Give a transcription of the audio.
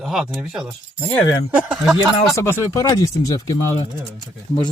Aha, ty nie wysiadasz. No nie wiem. Jedna osoba sobie poradzi z tym drzewkiem, ale Nie wiem, czekaj. Może.